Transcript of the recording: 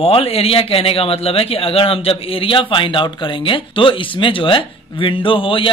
wall area कहने का मतलब है कि अगर हम जब area find out करेंगे तो इसमें जो है विंडो हो या